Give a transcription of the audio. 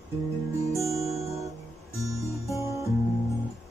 (no speech)